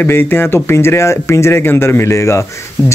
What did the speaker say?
बेचते हैं तो पिंजरे के अंदर मिलेगा।